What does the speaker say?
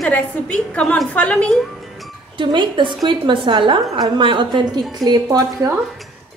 The recipe, come on, follow me. To make the squid masala, I have my authentic clay pot here.